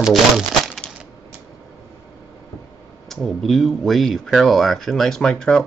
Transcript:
Number 1. Oh, blue wave parallel action. Nice Mike Trout.